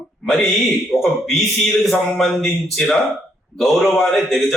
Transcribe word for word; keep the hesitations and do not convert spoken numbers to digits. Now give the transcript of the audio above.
మరి ఒక బీసీలకు సంబంధించిన గౌరవాన్ని దిగజ.